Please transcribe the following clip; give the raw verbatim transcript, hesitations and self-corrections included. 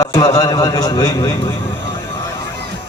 માતા મુકેશભાઈ.